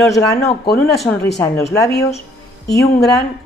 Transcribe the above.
Nos ganó con una sonrisa en los labios y un gran.